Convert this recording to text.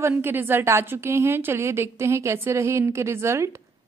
1 के रिजल्ट आ चुके हैं। चलिए देखते हैं कैसे रहे इनके रिजल्ट।